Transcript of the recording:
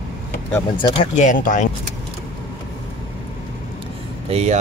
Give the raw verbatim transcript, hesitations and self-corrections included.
Rồi mình sẽ thắt dây an toàn. Thì.